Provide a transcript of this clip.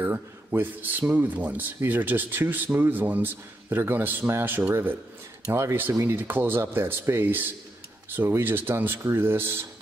With smooth ones. These are just two smooth ones that are going to smash a rivet. Now obviously we need to close up that space, so we just unscrew this.